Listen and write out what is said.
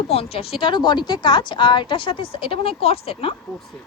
50। সেটারও বডিতে কাজ, আর এটার সাথে এটা মনে হয় কটসেট না?